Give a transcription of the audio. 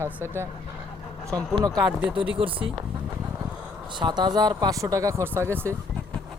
খাঁচাটা সম্পূর্ণ কাঠ দিয়ে তৈরি করছি। ৭,৫০০ টাকা খরচা গেছে।